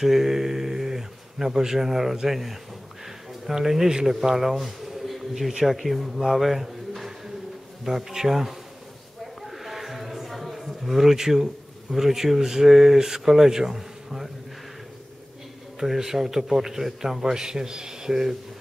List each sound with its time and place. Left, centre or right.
0.0 s a man's voice: centre
9.5 s a sound: centre
11.9 s a man's voice: centre
15.8 s a man's voice: centre